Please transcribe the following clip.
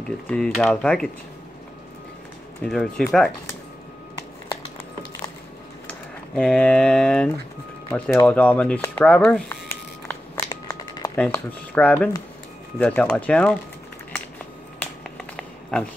Get these out of the package. These are the two packs. And I want to say hello to all my new subscribers. Thanks for subscribing. It does help my channel. I'm